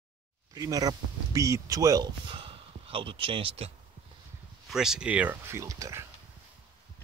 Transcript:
Primera P12, how to change the fresh air filter.